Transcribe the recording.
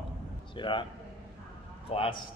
See that? Glass.